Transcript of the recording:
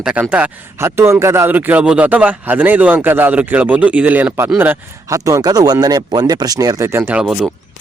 ಅಂತಕ್ಕಂಥ 10 ಅಂಕದಾದರೂ ಕೇಳ್ಬೋದು ಅಥವಾ 15 ಅಂಕದಾದರೂ ಕೇಳ್ಬೋದು. ಇದರಲ್ಲಿ ಏನಪ್ಪ ಅಂತಂದ್ರೆ 10 ಅಂಕದ ಒಂದೇ ಪ್ರಶ್ನೆ ಇರ್ತೈತೆ ಅಂತ ಹೇಳ್ಬೋದು.